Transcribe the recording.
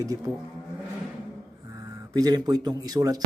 Pwede po. Pwede rin po itong isulat.